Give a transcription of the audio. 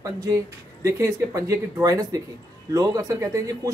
पंजे देखें, इसके पंजे की ड्राइनेस देखें। लोग अक्सर कहते हैं जी।